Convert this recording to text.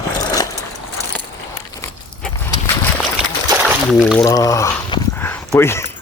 Ora. Poi.